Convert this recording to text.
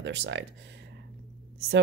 Other side. So.